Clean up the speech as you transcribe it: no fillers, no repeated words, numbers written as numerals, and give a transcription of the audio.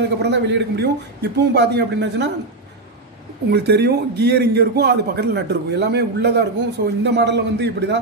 அதுக்கப்புறம் தான் வெளியே எடுக்க முடியும். இப்பவும் பார்த்தீங்க அப்படின்னாச்சுன்னா உங்களுக்கு தெரியும், கியர் இங்கே இருக்கும், அது பக்கத்தில் நட்டு இருக்கும், எல்லாமே உள்ளதாக இருக்கும். ஸோ இந்த மாடலில் வந்து இப்படி தான்.